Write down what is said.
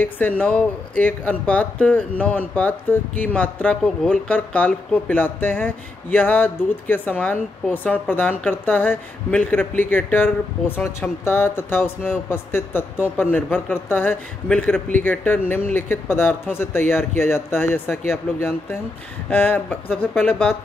1 से 9 1:9 अनुपात की मात्रा को घोलकर काल्फ को पिलाते हैं। यह दूध के समान पोषण प्रदान करता है। मिल्क रेप्लिकेटर पोषण क्षमता तथा उसमें उपस्थित तत्वों पर निर्भर करता है। मिल्क रेप्लिकेटर निम्नलिखित पदार्थों से तैयार किया जाता है, जैसा कि आप लोग जानते हैं। सबसे पहले बात।